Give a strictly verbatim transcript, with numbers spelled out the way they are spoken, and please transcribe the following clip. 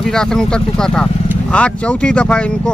भी राशन उतर चुका था। आज चौथी दफ़ा इनको।